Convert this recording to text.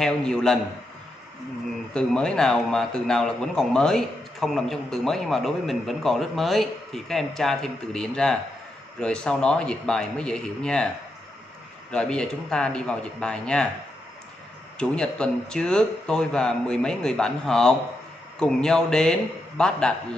Theo nhiều lần. Từ mới nào mà từ nào là vẫn còn mới, không nằm trong từ mới nhưng mà đối với mình vẫn còn rất mới thì các em tra thêm từ điển ra, rồi sau đó dịch bài mới dễ hiểu nha. Rồi bây giờ chúng ta đi vào dịch bài nha. Chủ nhật tuần trước, tôi và mười mấy người bạn học cùng nhau đến Bát Đạt.